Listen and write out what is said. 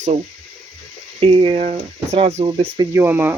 І зразу без підйома.